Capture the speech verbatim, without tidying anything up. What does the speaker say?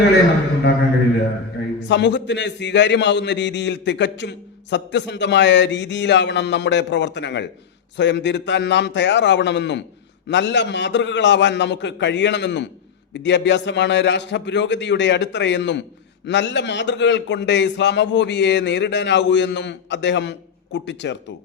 നമുക്കുണ്ടാക്കാൻ കഴിയില്ല കഴിയില്ല. സമൂഹത്തിന് സ്വീകാര്യമാവുന്ന രീതിയിൽ തികച്ചും സത്യസന്ധമായ രീതിയിലാവണം നമ്മുടെ പ്രവർത്തനങ്ങൾ. സ്വയം തിരുത്താൻ നാം തയ്യാറാവണമെന്നും നല്ല മാതൃകകളാവാൻ നമുക്ക് കഴിയണമെന്നും വിദ്യാഭ്യാസമാണ് രാഷ്ട്ര പുരോഗതിയുടെ അടിത്തറയെന്നും നല്ല മാതൃകകൾ കൊണ്ടേ ഇസ്ലാമോഫോബിയയെ നേരിടാനാകൂ എന്നും അദ്ദേഹം കൂട്ടിച്ചേർത്തു.